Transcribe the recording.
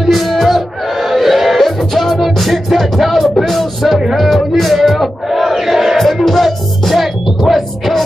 Yeah. If you're trying to get that dollar bill, say hell yeah. If you rep that West Coast.